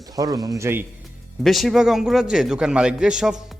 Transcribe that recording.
ধরন অনুযায়ী। বেশিরভাগ অঙ্গরাজ্যে দোকান মালিকদের সব